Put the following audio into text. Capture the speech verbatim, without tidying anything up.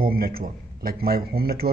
Home network. Like my home network.